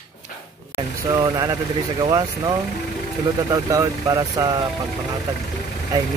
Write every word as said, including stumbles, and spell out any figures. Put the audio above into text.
So naa na ta diri sa gawas, no? Sulod ta taod-taod para sa pagpangatag ay.